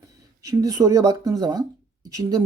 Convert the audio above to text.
Şimdi soruya baktığım zaman içinde